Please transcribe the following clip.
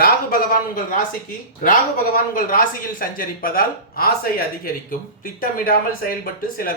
ராகு பகவான் உங்கள் ராசியில் சஞ்சரிப்பதால் ஆசை அதிகரிக்கும். திட்டமிடாமல் செயல்பட்டு சில